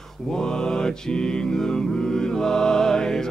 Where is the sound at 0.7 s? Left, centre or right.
Left.